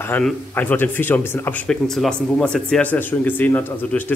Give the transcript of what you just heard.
Einfach den Fisch auch ein bisschen abspecken zu lassen, wo man es jetzt sehr, sehr schön gesehen hat. Also durch das,